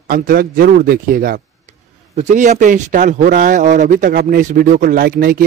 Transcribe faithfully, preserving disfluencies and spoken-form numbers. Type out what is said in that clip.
अंत तक जरूर देखिएगा। तो चलिए यहाँ पे इंस्टॉल हो रहा है और अभी तक आपने इस वीडियो को लाइक नहीं किया।